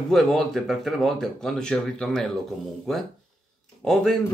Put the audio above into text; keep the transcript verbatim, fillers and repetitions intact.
Due volte, per tre volte, quando c'è il ritornello comunque, ho venduto.